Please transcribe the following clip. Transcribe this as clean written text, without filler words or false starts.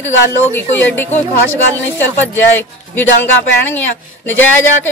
گل ہو گئی، کوئی ایڈی کوئی خاص گل نہیں، چل بھجیا اے وی ڈانگاں پین گیاں، ناجائز آ کے۔